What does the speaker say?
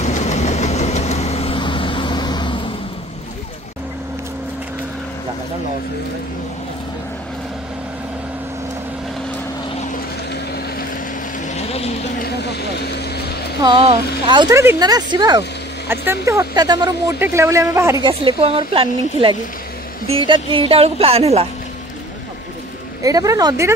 ହଁ, ଆଉ ଥରେ ଦିନରେ ଆସିବା। ଆଉ ଆଜି ତ ଏମିତି ହଠାତ୍ ଆମର ମୁଡ୍ ଟେକିଲା ବୋଲି ଆମେ ବାହାରିକି ଆସିଲେ। କୋଉ ଆମର ପ୍ଲାନିଂ ଥିଲା କି? 2ଟା 3ଟା ବେଳକୁ ପ୍ଲାନ୍ ହେଲା। ଏଇଟା ପୁରା ନଦୀଟା।